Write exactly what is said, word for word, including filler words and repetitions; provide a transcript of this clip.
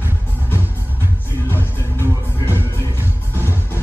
Sie leuchten nur für dich.